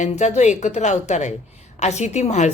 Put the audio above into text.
यांचा जो एकत्र अवतार आहे अशी ती.